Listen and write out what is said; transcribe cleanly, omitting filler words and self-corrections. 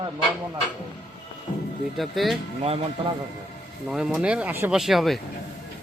9 মন আছে। দুইটাতে 9 মন প্লাস আছে। 9 মনের আশেপাশে হবে।